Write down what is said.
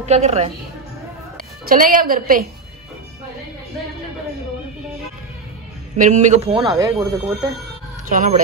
क्या कर रहा है? चलेंगे आप घर पे? मेरी मम्मी का फोन आ गया एक बार, देखो पता है, जाना पड़ेगा।